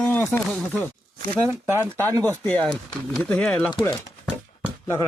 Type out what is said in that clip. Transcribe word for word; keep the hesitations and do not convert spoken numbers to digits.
असं असं असं. त्याचं ताण ताण बसते. हे तर हे आहे, लाकूड आहे, लाकड.